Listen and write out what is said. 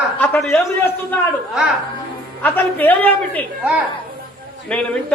అతడు ఏమి చేస్తున్నాడు? అతని పేరేమిటి? నేను వింటా.